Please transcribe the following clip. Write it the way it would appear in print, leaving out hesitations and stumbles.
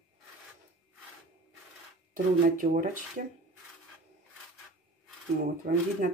Тру на терочке. Вот, вам видно.